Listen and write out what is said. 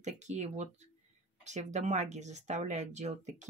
Такие вот псевдомаги заставляют делать такие.